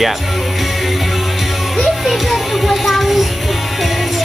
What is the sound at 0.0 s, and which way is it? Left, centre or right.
Music, centre.